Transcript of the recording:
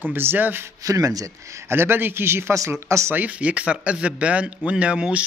بزاف في المنزل. على بالي كي يجي فصل الصيف يكثر الذبان والناموس.